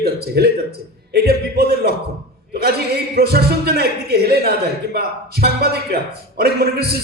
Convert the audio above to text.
যাচ্ছে, হেলে যাচ্ছে, এটা বিপদের লক্ষণ। তো কাজে এই প্রশাসন যেন একদিকে হেলে না যায়, কিংবা সাংবাদিকরা অনেক মনে করছে।